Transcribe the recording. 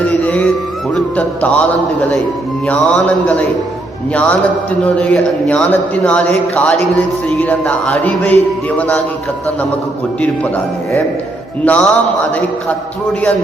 கொடுத்த தாலந்துகளை, ஞானங்களை, ஞானத்தினாலே காரியங்களை செய்கிற அந்த அறிவை தேவனாகிய கர்த்தர் நமக்கு கொடுத்திருப்பதாலே நாம் அதை கர்த்தருடைய.